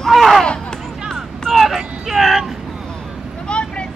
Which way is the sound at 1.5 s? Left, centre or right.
Centre.